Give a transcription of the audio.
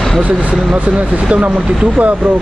No se necesita una multitud para provocar.